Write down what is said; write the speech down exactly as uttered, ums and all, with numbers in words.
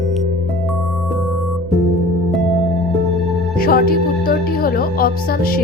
সঠিক উত্তরটি হলো অপশান সি।